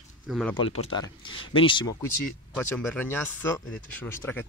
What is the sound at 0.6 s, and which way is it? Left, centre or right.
Speech, centre.